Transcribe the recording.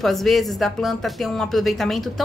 Às vezes, da planta ter um aproveitamento tão